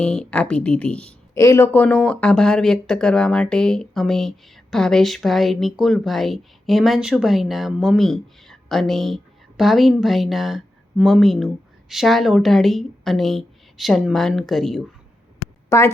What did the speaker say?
આપી દીધી. એ લોકોનો આભાર વ્યક્ત કરવા માટે અમે ભાવેશભાઈ, નિકુલભાઈ, હેમાંશુભાઈના મમ્મી અને ભાવિનભાઈના મમ્મીનું શાલ ઓઢાડી અને સન્માન કર્યું. 5.